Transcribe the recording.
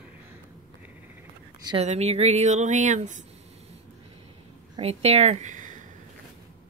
Show them your greedy little hands. Right there.